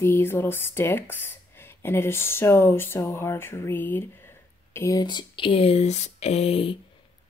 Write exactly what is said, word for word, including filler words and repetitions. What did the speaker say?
These little sticks, and it is so, so hard to read. It is a